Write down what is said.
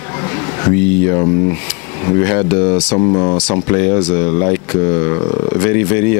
We had some players like very very.